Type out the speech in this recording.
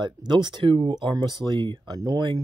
Those two are mostly annoying.